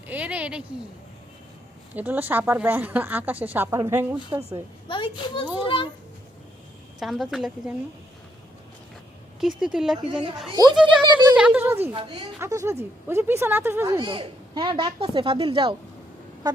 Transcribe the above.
এরে এটা কি? এটা হলো সাপার ব্যাং, আকাশে সাপার ব্যাং উঠতেছে। বাবা কি বলছিলাম? চান্দা তুললা কি জানি, কিস্তি তুললা কি জানি। ওই যে আতশবাজি, আতশবাজি, আতশবাজি, ওই যে পিছনে আতশবাজি হলো। হ্যাঁ ডাকতেছে ফাদিল, যাও।